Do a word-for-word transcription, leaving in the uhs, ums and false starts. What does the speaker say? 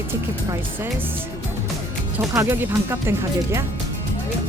Ticket prices. 저 가격이 반값 된 가격이야?